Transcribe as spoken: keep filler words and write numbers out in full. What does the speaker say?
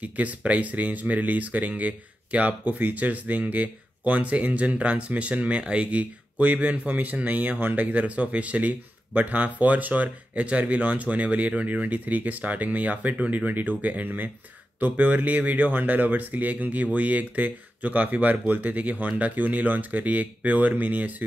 कि किस price range में रिलीज़ करेंगे, क्या आपको फीचर्स देंगे, कौन से इंजन ट्रांसमिशन में आएगी, कोई भी इन्फॉर्मेशन नहीं है होंडा की तरफ से ऑफिशियली। बट हाँ, for sure H R V launch होने वाली है twenty twenty three के स्टार्टिंग में या फिर twenty twenty two के एंड में। तो प्योरली ये video Honda lovers के लिए है, क्योंकि वही एक थे जो काफ़ी बार बोलते थे कि होंडा क्यों नहीं लॉन्च कर रही है एक pure mini S.